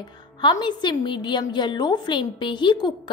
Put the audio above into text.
हम इसे मीडियम या लो फ्लेम पे ही कुक।